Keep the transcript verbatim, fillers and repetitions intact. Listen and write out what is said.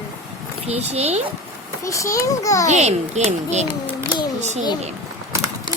Fishing Fishing game game game. Game. Fishing game.